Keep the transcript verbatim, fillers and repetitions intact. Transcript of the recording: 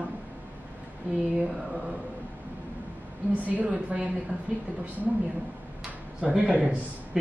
И э, инициирует военные конфликты по всему миру. So I think I can speak.